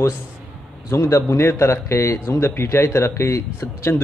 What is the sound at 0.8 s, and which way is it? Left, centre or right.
Speech, left.